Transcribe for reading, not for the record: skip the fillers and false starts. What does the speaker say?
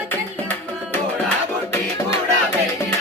చెల్లమ్మ. తోడా బుట్టి కూడా పెరిగిన.